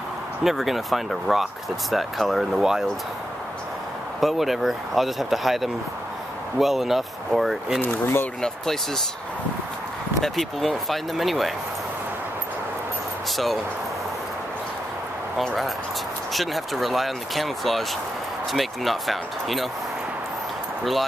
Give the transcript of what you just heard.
I'm never gonna find a rock that's that color in the wild. But whatever, I'll just have to hide them well enough or in remote enough places that people won't find them anyway. So, alright. Shouldn't have to rely on the camouflage to make them not found, you know? Rely